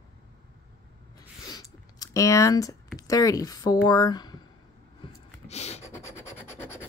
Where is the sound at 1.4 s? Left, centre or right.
Centre.